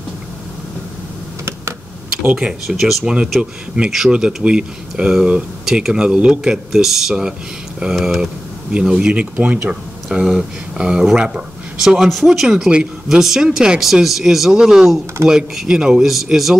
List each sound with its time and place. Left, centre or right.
2.6 s speech: centre
3.1 s speech: centre
9.1 s speech: right
10.2 s speech: centre
11.8 s speech: centre
16.1 s speech: centre